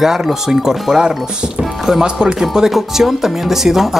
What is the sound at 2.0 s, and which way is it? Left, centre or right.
Speech, centre.